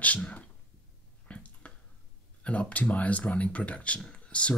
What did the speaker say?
An optimized running production.